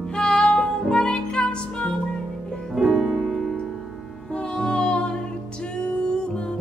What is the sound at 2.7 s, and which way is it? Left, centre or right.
Music, centre.